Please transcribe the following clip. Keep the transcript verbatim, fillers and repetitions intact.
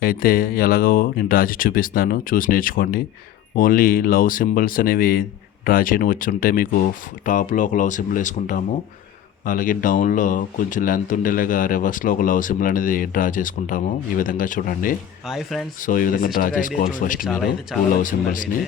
అయితే ఎలాగో నేను డ్రా చేసి చూపిస్తున్నాను, చూసి నేర్చుకోండి. Only love symbols అనేవి డ్రా చేయడం వచ్చి ఉంటే మీకు టాప్లో ఒక లవ్ సింబల్ వేసుకుంటాము. అలాగే డౌన్లో కొంచెం లెంత్ ఉండేలాగా రివర్స్లో ఒక లవ్ సింబల్ అనేది డ్రా చేసుకుంటాము. ఈ విధంగా చూడండి. Hi friends. So ఈ విధంగా డ్రా చేసుకోవాలి ఫస్ట్ మీరు టూ లవ్ సింబల్స్ని.